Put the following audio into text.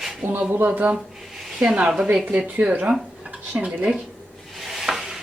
Una buladım. Kenarda bekletiyorum. Şimdilik.